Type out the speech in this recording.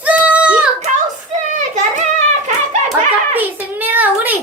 딥카오스 가라 가가 가. 어차피 승리는 우리.